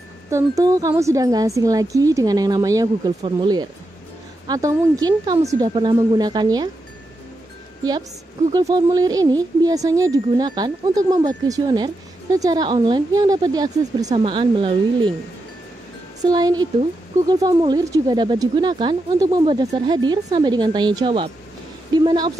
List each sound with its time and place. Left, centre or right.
0.3 s speech: centre
8.5 s speech: centre
16.3 s a woman's voice: centre